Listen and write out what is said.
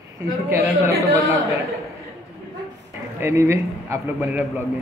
कह रहा है सर अब तो बदनाम कर। एनीवे आप लोग बने रहे ब्लॉग में।